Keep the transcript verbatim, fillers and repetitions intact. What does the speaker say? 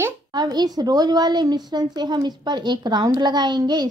अब इस रोज वाले मिश्रण से हम इस पर एक राउंड लगाएंगे।